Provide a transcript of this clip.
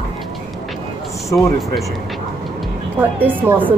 So refreshing. और इस मौसम।